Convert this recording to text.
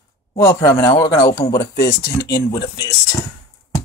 Well, probably now we're going to open with a fist and end with a fist.